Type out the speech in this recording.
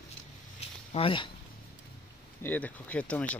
आ जा। ये देखो खेतों में चल।